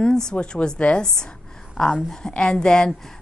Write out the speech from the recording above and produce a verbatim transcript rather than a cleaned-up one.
Which was this, um, and then.